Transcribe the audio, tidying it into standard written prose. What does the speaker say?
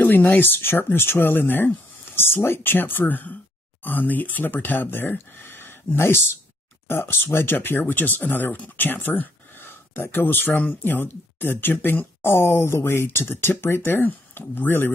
Really nice sharpener's choil in there. Slight chamfer on the flipper tab there. Nice swedge up here, which is another chamfer that goes from, you know, the jimping all the way to the tip right there. Really,